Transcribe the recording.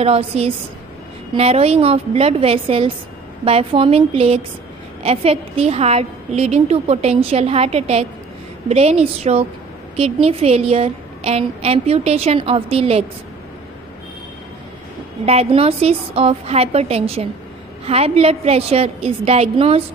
Atherosclerosis, narrowing of blood vessels by forming plaques, affect the heart, leading to potential heart attack, brain stroke, kidney failure, and amputation of the legs. Diagnosis of hypertension. High blood pressure is diagnosed.